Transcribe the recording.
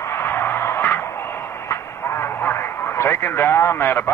Taken down at about